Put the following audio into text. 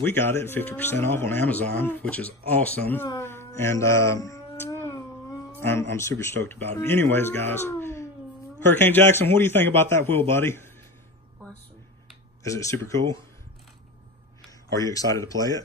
We got it 50% off on Amazon, which is awesome. And I'm super stoked about it. Anyways, guys, Hurricane Jackson, what do you think about that wheel, buddy? Awesome. Is it super cool? Are you excited to play it?